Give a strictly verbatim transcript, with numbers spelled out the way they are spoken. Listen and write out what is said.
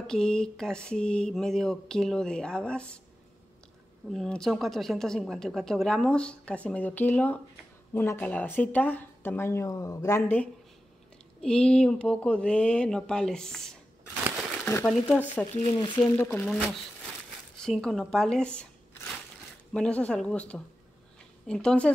Aquí casi medio kilo de habas, son cuatrocientos cincuenta y cuatro gramos, casi medio kilo, una calabacita, tamaño grande, y un poco de nopales. Nopalitos aquí vienen siendo como unos cinco nopales. Bueno, eso es al gusto. Entonces